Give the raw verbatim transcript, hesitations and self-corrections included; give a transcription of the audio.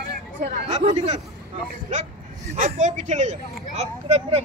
हाथ पीछे कर, रख, हाथ को और पीछे ले जा, हाथ पूरा पूरा।